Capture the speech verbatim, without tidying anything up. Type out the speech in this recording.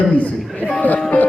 Mwise.